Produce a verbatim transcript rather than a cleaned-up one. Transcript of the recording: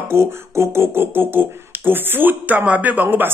Kofuta mabe bango.